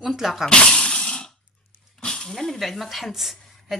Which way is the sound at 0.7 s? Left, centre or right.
Centre.